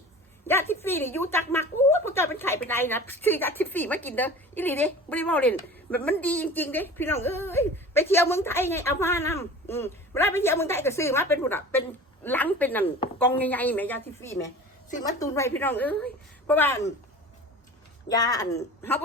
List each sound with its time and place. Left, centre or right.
0.4 s a woman's voice: centre
18.1 s a woman's voice: centre